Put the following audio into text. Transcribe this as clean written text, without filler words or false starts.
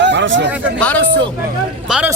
1200, 1200।